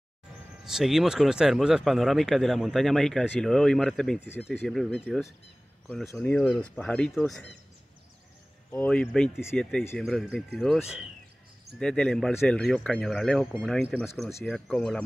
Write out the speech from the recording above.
Seguimos con estas hermosas panorámicas de la montaña mágica de Siloé, hoy martes 27 de diciembre de 2022, con el sonido de los pajaritos. Hoy 27 de diciembre de 2022, desde el embalse del río Cañaveralejo, Comuna 20, más conocida como la